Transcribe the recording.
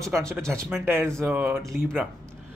Also consider Judgment as Libra.